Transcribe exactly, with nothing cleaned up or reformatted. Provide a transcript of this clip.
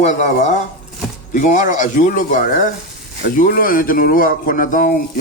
ဝက်သားပါ။ဒီကောင်ကတော့အရိုးလွတ်ပါတယ်အရိုးလွတ်ရင်ကျွန်တော်တို့ကကိုးသောင်း။